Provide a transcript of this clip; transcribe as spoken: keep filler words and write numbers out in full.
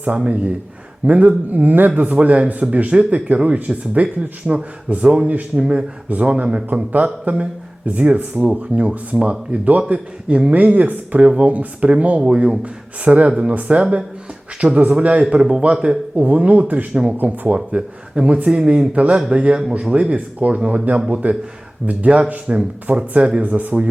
Саме їй. Ми не дозволяємо собі жити, керуючись виключно зовнішніми зонами контактами, зір, слух, нюх, смак і дотик, і ми їх спрямовуємо всередину себе, що дозволяє перебувати у внутрішньому комфорті. Емоційний інтелект дає можливість кожного дня бути вдячним Творцеві за свою.